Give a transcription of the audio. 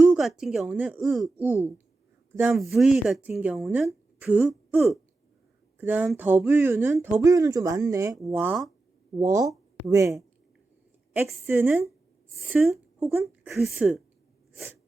U 같은 경우는 으, 우. 그 다음 V 같은 경우는 브, 뿌. 그 다음 W는 좀 많네. 와, 워, 웨. X는 스 혹은 그스.